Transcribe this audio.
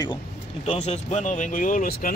Entonces, bueno, vengo yo, lo escaneo.